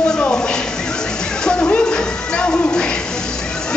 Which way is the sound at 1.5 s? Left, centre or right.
Left.